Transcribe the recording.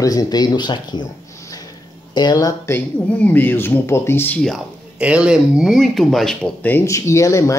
Apresentei no saquinho. Ela tem o mesmo potencial. Ela é muito mais potente e ela é mais